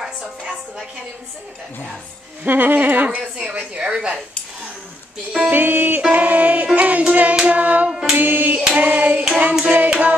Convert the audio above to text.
So fast because I can't even sing it that fast. Okay, now we're going to sing it with you, everybody. B-A-N-J-O, B-A-N-J-O.